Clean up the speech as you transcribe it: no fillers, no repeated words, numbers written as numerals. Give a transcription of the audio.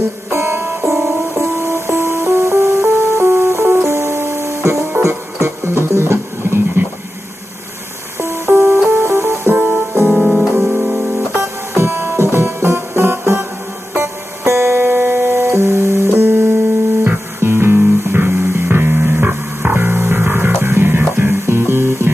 (no speech)